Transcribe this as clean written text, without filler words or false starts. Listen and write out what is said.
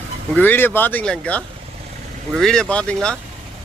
உங்கள் வீடியோ பார்த்தீங்களாங்க்கா? உங்கள் வீடியோ பார்த்தீங்களா?